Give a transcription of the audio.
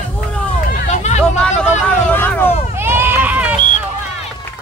Dos manos, dos manos, dos manos.